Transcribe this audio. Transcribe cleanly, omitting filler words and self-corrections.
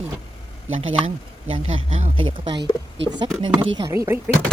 ยังค่ะยังยังค่ะอ้าวขยับเข้าไปอีกสัก1 นาทีค่ะรีบรีบรีบ